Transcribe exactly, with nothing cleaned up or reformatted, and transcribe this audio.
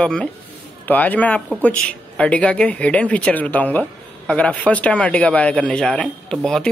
में। तो आज मैं आपको कुछ अर्टिगा के हिडन फीचर्स बताऊंगा। अगर आप first time Ertiga bye करने जा रहे हैं तो बहुत ही।